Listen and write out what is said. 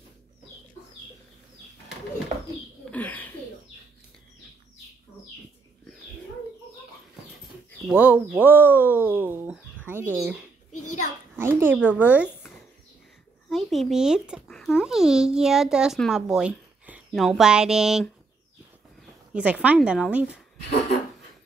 Whoa, whoa. Hi there. Hi there, bubbles. Hi, baby. Hi. Yeah, that's my boy. No biting. He's like, fine, then I'll leave.